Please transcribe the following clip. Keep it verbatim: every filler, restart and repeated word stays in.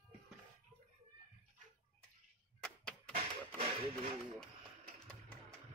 Dulu.